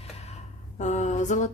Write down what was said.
Золотой.